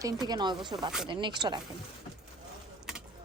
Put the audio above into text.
3 থেকে 9 বছর বাচ্চাদের। নেক্সটটা দেখেন।